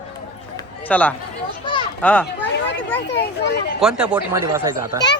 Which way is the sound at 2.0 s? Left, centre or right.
Centre.